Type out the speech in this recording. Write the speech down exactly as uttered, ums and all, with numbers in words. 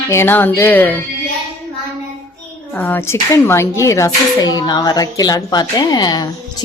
ஏன்னா வந்து சிக்கன் வாங்கி ரசம் செய்யலாம், வைக்கலான்னு பார்த்தேன்.